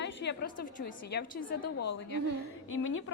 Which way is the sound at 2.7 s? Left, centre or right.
Left.